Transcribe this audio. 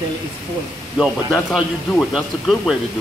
It's full. Yo, but that's how you do it. That's the good way to do